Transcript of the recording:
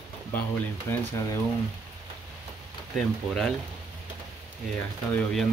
Bajo la influencia de un temporal, ha estado lloviendo.